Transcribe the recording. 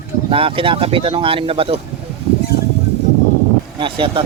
Na kinakapitan ng anim na bato. Nga, shout out.